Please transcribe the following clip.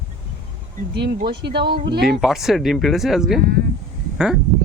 ডিম বসিয়ে দেবো বলে। ডিম পারছে, ডিম পেড়েছে আজকে? হ্যাঁ।